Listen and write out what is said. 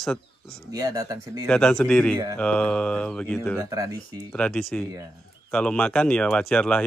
Dia datang sendiri. Datang sendiri. Iya. Oh, begitu. Ini udah tradisi. Tradisi. Iya. Kalau makan ya wajar lah.